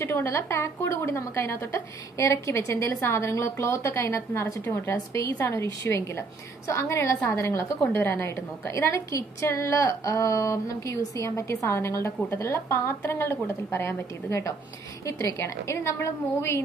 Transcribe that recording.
കൊണ്ടല്ല, പാക്കോട് കൂടി നമുക്ക് അതിനകത്തോട്ട് ഇറക്കി വെച്ച് എന്തെങ്കിലും സാധനങ്ങളോ ക്ലോത്തൊക്കെ അതിനകത്ത് നിറച്ചിട്ട് കൊണ്ടുവരാം. സ്പേസ് ആണ് ഒരു ഇഷ്യൂ എങ്കിൽ. സോ അങ്ങനെയുള്ള സാധനങ്ങളൊക്കെ കൊണ്ടുവരാനായിട്ട് നോക്കുക. ഇതാണ് കിച്ചണിൽ നമുക്ക് യൂസ് ചെയ്യാൻ പറ്റിയ സാധനങ്ങളുടെ കൂട്ടത്തിലുള്ള പാത്രങ്ങളുടെ കൂട്ടത്തിൽ പറയാൻ പറ്റിയത് കേട്ടോ. ഇത്രയൊക്കെയാണ്. ഇനി നമ്മൾ മൂവ് ചെയ്യുന്ന.